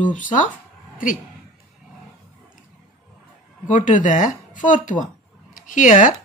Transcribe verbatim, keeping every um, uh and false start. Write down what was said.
Groups of three. Go to the fourth one. Here.